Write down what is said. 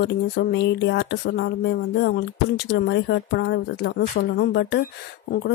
போகிறீங்க. So maid யார்கிட்ட சொன்னாலுமே வந்து அவங்களுக்கு புரிஞ்சுக்கிற மாதிரி ஹர்ட் பண்ணாத விதத்தில் வந்து சொல்லணும். பட்டு உங்க கூட.